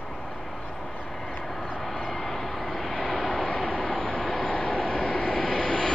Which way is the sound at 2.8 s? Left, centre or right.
Centre.